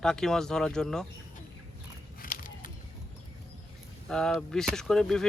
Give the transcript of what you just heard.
টাকি মাছ ধরার জন্য। বিশেষ করে বিভিন্ন।